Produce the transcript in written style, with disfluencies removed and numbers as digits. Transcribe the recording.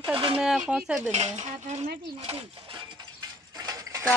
दिन है, 5 दिन है।